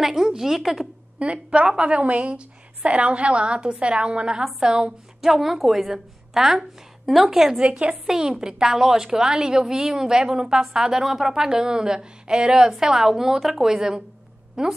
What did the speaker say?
Né, indica que, né, provavelmente será um relato, será uma narração de alguma coisa, tá? Não quer dizer que é sempre, tá? Lógico, ah, Lívia, eu vi um verbo no passado, era uma propaganda, era, sei lá, alguma outra coisa. Não.